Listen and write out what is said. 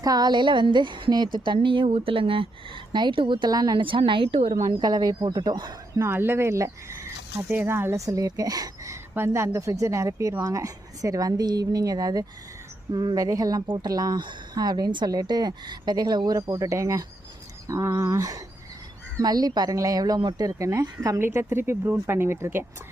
காலையில் வந்து நேற்று தண்ணியே ஊற்றலைங்க. நைட்டு ஊற்றலாம்னு நினச்சா நைட்டு ஒரு மண் கலவை போட்டுட்டோம். இன்னும் அள்ளவே இல்லை. அதே தான் அள்ள சொல்லியிருக்கேன். வந்து அந்த ஃப்ரிட்ஜை நிரப்பிடுவாங்க. சரி வந்து ஈவினிங் ஏதாவது விதைகள்லாம் போட்டுடலாம் அப்படின்னு சொல்லிட்டு விதைகளை ஊற போட்டுட்டேங்க. மல்லி பாருங்களேன் எவ்வளோ மொட்டு இருக்குன்னு. கம்ப்ளீட்டாக திருப்பி ப்ரூன் பண்ணி விட்டுருக்கேன்.